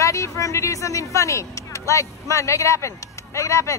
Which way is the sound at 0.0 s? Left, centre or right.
Left.